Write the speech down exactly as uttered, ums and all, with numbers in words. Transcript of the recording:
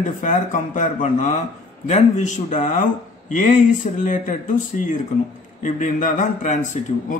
ரெண்டு பேர் கம்பேர் பண்ணா then we should have A is related to C இருக்கணும். இப்படி இருந்தால் தான் டிரான்சிட்டிவ்.